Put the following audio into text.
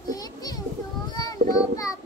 Eating sugar, no.